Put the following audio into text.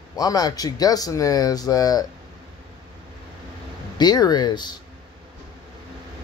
What I'm actually guessing is that Beerus.